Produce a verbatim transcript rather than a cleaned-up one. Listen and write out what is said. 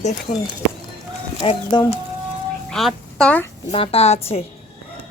দেখুন একদম আটটা ডাঁটা আছে।